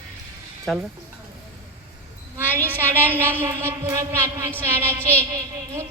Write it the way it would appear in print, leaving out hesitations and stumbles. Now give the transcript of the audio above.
ચાલો. મારી શાળાનું નામ મોહમ્મદપુરા પ્રાથમિક શાળા છે. હું.